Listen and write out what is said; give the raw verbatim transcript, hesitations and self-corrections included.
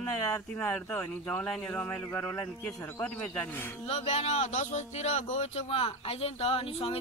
यार तिमीहरू त हो नि, जाउँला नि, रमाइलो गरौँला नि, के छ र, कति बजी जाने हो? ल बिहान दस बजीतिर गोबर चोकमा आइज नि त, अनि सँगै।